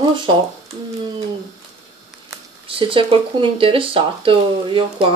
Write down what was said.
Non lo so, se c'è qualcuno interessato, io qua.